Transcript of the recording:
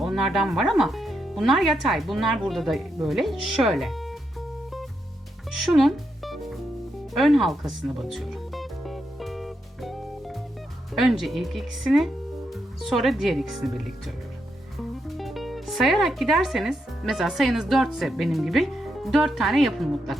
Onlardan var ama bunlar yatay. Bunlar burada da böyle şöyle. Şunun ön halkasına batıyorum. Önce ilk ikisini, sonra diğer ikisini birlikte örüyorum. Sayarak giderseniz, mesela sayınız 4 ise benim gibi 4 tane yapın mutlaka.